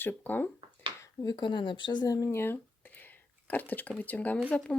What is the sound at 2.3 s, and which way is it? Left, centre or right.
Speech, left.